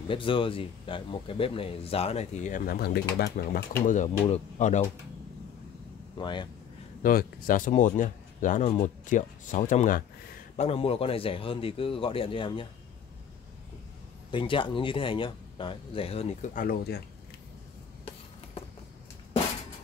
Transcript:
Bếp dơ gì. Đấy, một cái bếp này giá này thì em dám khẳng định với bác là bác không bao giờ mua được ở đâu ngoài em. Rồi, giá số 1 nhá, giá là 1.600.000. Bác nào mua được con này rẻ hơn thì cứ gọi điện cho em nhá. Tình trạng như thế này nhá. Đấy, rẻ hơn thì cứ alo cho em.